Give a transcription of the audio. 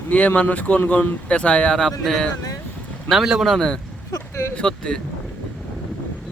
মেয়ে মানুষ কোন কোন পেশায় আর আপনি না মিলাবো না? সত্যি। সত্যি।